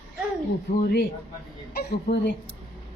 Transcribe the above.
ઊભો રે, ઊભો રે.